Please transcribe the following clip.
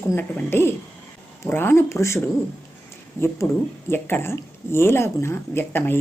ఉన్నటువంటి పురాణ పురుషుడు ఎప్పుడు ఎక్కడ ఏలాగున వ్యక్తమై.